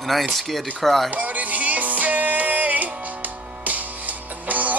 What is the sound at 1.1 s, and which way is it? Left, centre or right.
Music, right.